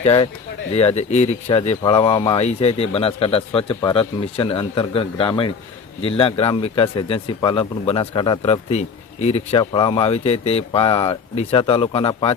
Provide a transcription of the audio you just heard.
જે આજે ઈ રિક્ષા જે ફાળવવામાં આવી છે તે બનાસકાંઠા સ્વચ્છ ભારત મિશન અંતર્ગત ગ્રામીણ જિલ્લા ગ્રામ વિકાસ એજન્સી પાલનપુર બનાસકાંઠા તરફથી ઈ રિક્ષા ફાળવવામાં આવી છે. તે ડીસા તાલુકાના 5.